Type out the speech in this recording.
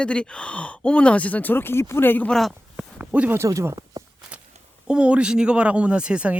애들이 어머나 세상에 저렇게 이쁘네. 이거 봐라. 어디 봐, 저 어디 봐. 어머 어르신 이거 봐라. 어머나 세상에.